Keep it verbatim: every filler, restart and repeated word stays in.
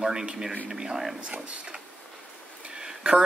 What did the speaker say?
Learning community to be high on his list. Current